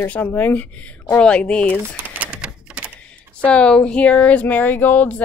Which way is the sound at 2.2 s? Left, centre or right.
Centre.